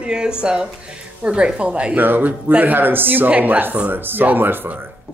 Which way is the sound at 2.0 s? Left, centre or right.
Right.